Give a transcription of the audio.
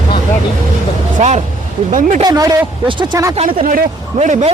Sir, ಇದು ಬಂದ್ಬಿಟ್ರೆ ನೋಡಿ ಎಷ್ಟು ಚೆನ್ನಾಗಿ ಕಾಣುತ್ತೆ ನೋಡಿ ನೋಡಿ.